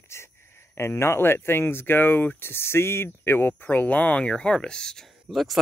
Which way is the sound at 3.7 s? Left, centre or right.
Left.